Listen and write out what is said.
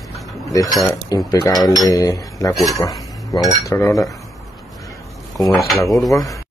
Deja impecable la curva. Voy a mostrar ahora cómo deja la curva.